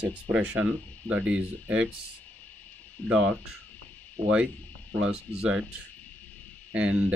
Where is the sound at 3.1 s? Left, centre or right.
Centre.